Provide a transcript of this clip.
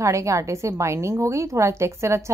सिंघाड़े के आटे से बाइंडिंग होगी, थोड़ा टेक्सचर अच्छा।